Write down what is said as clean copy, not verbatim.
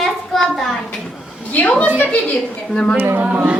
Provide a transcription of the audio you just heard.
Складає. Є у вас такі дітки? Немає.